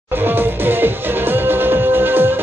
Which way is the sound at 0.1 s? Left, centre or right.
Right.